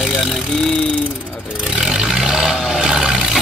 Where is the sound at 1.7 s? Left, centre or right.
Centre.